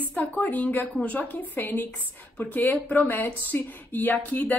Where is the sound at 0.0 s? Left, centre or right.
Left.